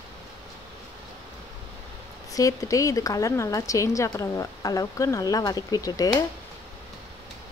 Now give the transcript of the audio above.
சேர்த்துட்டு இது கலர் நல்லா சேஞ்ச் ஆகிற அளவுக்கு நல்லா வதக்கி விட்டுட்டு.